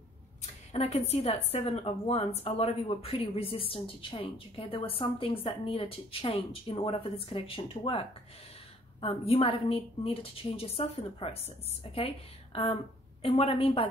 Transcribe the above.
And I can see that Seven of Wands, a lot of you were pretty resistant to change, okay? There were some things that needed to change in order for this connection to work. You might have needed to change yourself in the process, okay? And what I mean by